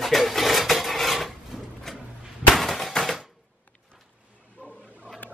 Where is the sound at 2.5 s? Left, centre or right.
Centre.